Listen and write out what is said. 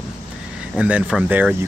And then from there, you